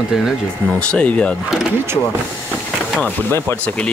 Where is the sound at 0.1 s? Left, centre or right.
Centre.